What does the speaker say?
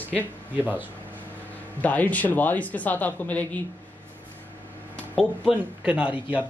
इसके ये बाजू डाइड शलवार इसके साथ आपको मिलेगी, ओपन किनारी की। आप।